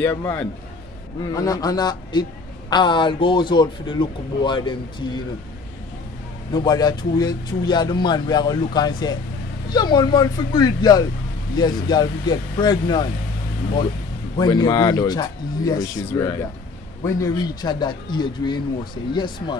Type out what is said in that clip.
Yeah, man. And it all goes out fi di likkle bwoy dem too, yuh know. Nobody a true yuh a di man weh a go look and seh, "Yeah man, man fi breed gyal." Yes, gyal fi get pregnant. But when yuh reach at, yes, which is right. When yuh reach at dat age weh yuh know seh, yes man,